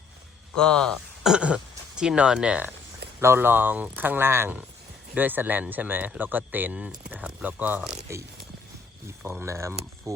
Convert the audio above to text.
ก็ ที่นอนเนี่ย เราลองข้างล่างด้วยสแลนใช่ไหมแล้วก็เต็นท์นะครับ แล้วก็ไอ้ ฟองน้ำฟู